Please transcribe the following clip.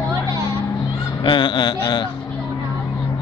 เออเออเออ